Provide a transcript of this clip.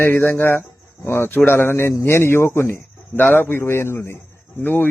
విధంగా చూడాలని నేను యువకుని, దాదాపు 20 ఏళ్ళు. నువ్వు.